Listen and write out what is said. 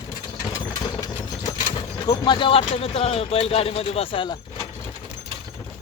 खूप मजा वाटते मित्रांनो बैलगाडीमध्ये बसायला.